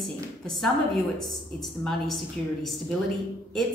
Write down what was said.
For some of you, it's the money, security, stability.